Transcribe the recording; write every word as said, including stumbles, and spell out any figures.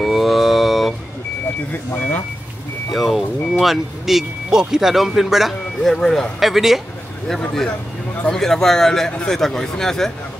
Whoa. That is it, man, you know? Yo, one big bucket of dumpling, brother. Yeah, brother. Every day? Every day. From I get the viral there, I say it I go. You see me I say?